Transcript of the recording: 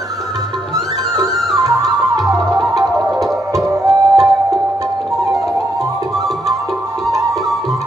(no speech)